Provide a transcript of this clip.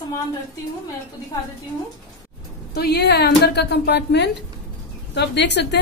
सामान रखती हूँ, मैं आपको दिखा देती हूँ। तो ये है अंदर का कंपार्टमेंट। तो आप देख सकते हैं।